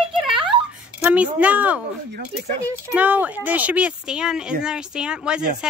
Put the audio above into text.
Take it out? Let me, no. No, you don't take that. No, there should be a stand. Isn't there a stand? What does it say?